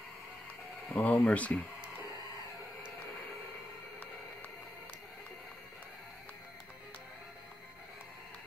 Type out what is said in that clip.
Oh, mercy.